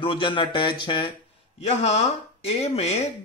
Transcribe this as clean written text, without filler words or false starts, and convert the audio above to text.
Hydrogen attach हैं। यहां ए में।